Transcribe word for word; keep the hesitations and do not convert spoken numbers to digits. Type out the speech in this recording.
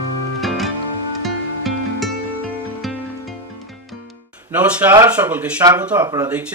নমস্কার, সকলকে স্বাগত। আপনারা দেখছেন।